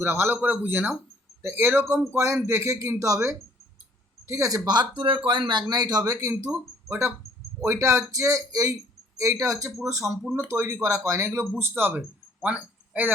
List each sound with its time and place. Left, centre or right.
0.0 s speech: right
2.1 s speech: right
4.3 s speech: right
6.1 s speech: right
7.6 s speech: right
12.4 s a sound: centre